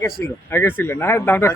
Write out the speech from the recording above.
ছিল। আগে ছিল না, দামটা।